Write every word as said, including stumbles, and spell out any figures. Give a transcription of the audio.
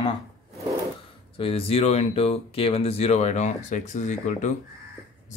So இது zero into K வந்து zero ஆகிடும். So x is equal to.